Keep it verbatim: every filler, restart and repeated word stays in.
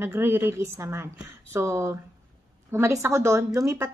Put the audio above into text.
Nagre-release naman. So, umalis ako doon, lumipat.